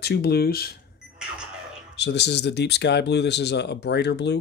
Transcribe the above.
Two blues. So this is the deep sky blue. This is a brighter blue.